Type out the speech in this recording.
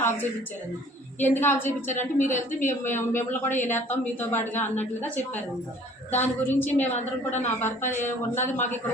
Of చేయించారండి. ఎందుకు of చేయించారంటే మీరు వెళ్తే మేము మిమ్మల్ని కూడా వెళ్ళేస్తాం మీతో పాటుగా అన్నట్లుగా చెప్పారండి. దాని గురించి మేమందరం కూడా నా భర్త ఉన్నది మాకు ఇక్కడ.